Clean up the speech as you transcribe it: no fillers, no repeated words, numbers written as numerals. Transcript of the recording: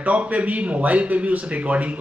Laptop पे भी, mobile पे भी उस रिकॉर्डिंग को।